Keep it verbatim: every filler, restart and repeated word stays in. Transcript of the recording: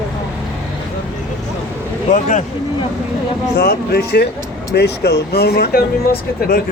Bakın. Saat beşe beş kaldı. Normal. Bir maske takın. Bakın.